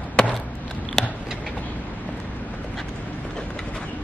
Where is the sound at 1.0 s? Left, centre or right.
Centre.